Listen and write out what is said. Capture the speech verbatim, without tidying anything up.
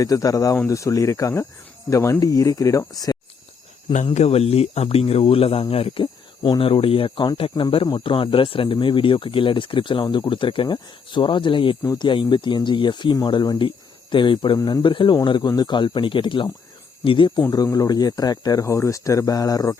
குறைத்து தரதா வந்து சொல்லியிருக்காங்க. இந்த வண்டி இருக்கிற இடம் நங்கவள்ளி அப்படிங்கிற ஊரில் தாங்க இருக்குது. ஓனருடைய கான்டாக்ட் நம்பர் மற்றும் அட்ரஸ் ரெண்டுமே வீடியோக்கு கீழே டிஸ்கிரிப்ஷனில் வந்து கொடுத்துருக்கேங்க. ஸ்வராஜில் எட்நூற்றி ஐம்பத்தி அஞ்சு எஃப்இ மாடல் வண்டி தேவைப்படும் நண்பர்கள் ஓனருக்கு வந்து கால் பண்ணி கேட்டுக்கலாம். இதே போன்று உங்களுடைய tractor, harvester, baler.